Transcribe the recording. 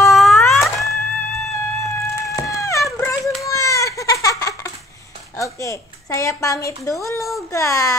Ambruk semua. Oke, saya pamit dulu guys.